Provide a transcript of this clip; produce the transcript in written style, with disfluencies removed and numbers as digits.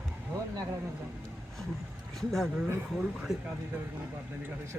ধর।